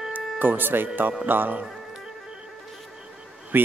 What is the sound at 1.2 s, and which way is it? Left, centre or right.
Speech, right.